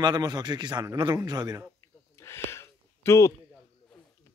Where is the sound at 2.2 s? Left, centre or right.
Left.